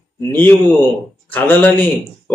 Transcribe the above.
నీవు కదలని.